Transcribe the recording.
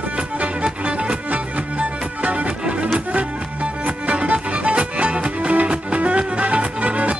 (no speech)